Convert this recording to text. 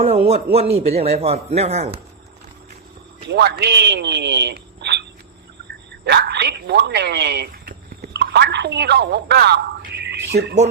แล้วงวดนี้เป็นยังไงพ่อแนวทาง งวดนี้หลัก 10 บนนี่ ฟัน 4 กับ 6 เด้อครับ 10 บน